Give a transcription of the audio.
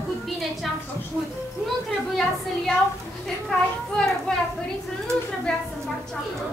Făcut bine ce am făcut. Nu trebuia să-l iau pe cai fără voia părinților, nu trebuia să fac ce am făcut.